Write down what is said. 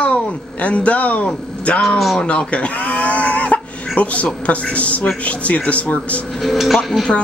Down and down, down, okay. Oops, so press the switch, let's see if this works. Button press.